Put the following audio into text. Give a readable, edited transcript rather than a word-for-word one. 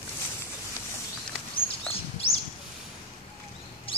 (no speech)